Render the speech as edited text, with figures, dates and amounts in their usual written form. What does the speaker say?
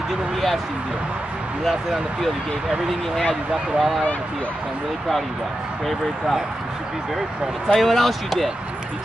You did what we asked you to do. You left it on the field. You gave everything you had. You left it all out on the field. So I'm really proud of you guys. Very, very proud. You should be very proud. I'll tell you what else you did. You